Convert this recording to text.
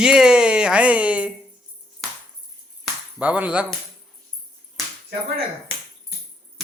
ये आहे, बाबांना दाखव. सापडला का?